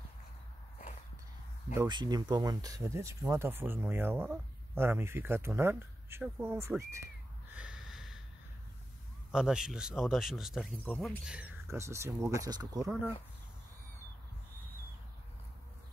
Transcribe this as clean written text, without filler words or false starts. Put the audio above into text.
Dau și din pământ, vedeți? Prima dată a fost nuiaua, a ramificat un an și acum am înflorit. Au dat și lăstari din pământ ca să se îmbogățească coroana.